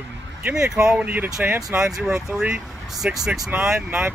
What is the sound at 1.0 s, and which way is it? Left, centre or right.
Speech, right.